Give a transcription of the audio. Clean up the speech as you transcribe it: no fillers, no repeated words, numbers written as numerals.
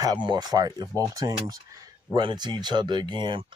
Have more fight if both teams run into each other again.